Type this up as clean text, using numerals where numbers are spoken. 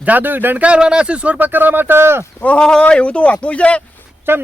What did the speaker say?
જાદુ દંડકા હાલવાના છે ચોર પકડવા માટે. ઓહો, એવું તો હોતું છે. ચમ?